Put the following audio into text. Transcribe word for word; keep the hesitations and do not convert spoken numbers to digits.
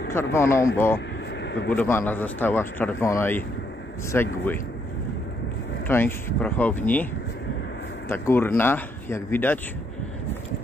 Czerwoną, bo wybudowana została z czerwonej cegły. Część prochowni, ta górna, jak widać.